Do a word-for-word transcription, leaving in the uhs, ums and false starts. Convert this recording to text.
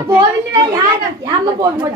Bobilli yaar, yaama bobi.